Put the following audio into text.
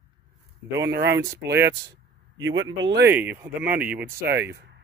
Doing their own splits. You wouldn't believe the money you would save.